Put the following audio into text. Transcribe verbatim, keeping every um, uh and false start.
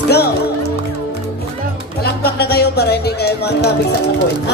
Go! Palakpak na kayo para hindi kayo makabigsa sa point.